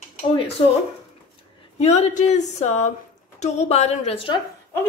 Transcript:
Okay, so here it is, Toe Bar and Restaurant. Okay,